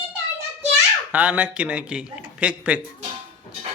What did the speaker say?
हा, नक्की नक्की, फेक फेक.